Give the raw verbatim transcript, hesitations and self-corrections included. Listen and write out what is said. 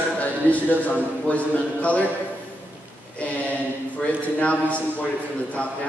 Uh, initiatives on boys and men of color, and for it to now be supported from the top down.